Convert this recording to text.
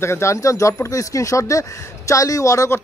দেখেন, জান চান ঝটপট করে স্ক্রিনশট দিয়ে চাইলেই অর্ডার করতে।